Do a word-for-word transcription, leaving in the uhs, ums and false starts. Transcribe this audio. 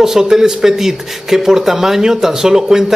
Los hoteles Petit, que por tamaño tan solo cuentan